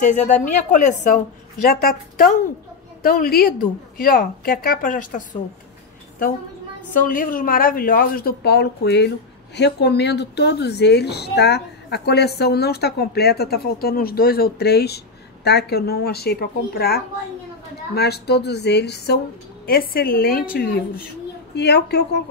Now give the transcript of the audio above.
É da minha coleção. Já tá tão, tão lido que, ó, que a capa já está solta. Então, são livros maravilhosos do Paulo Coelho. Recomendo todos eles, tá? A coleção não está completa, tá faltando uns 2 ou 3, tá? Que eu não achei para comprar. Mas todos eles são excelentes livros. E é o que eu